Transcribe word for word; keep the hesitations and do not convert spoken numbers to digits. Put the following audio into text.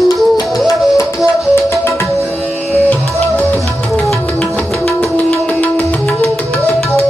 (no speech)